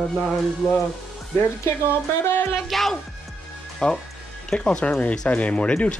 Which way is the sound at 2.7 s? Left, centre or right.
Centre.